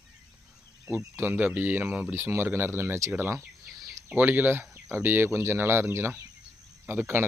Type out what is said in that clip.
கூப்பிட்டு வந்து அப்படியே நம்ம அப்படி சும்மா இருக்க நேரத்தில் மேய்ச்சிக்கிடலாம். கோழிகளை அப்படியே கொஞ்சம் நல்லா இருந்துச்சுன்னா அதுக்கான.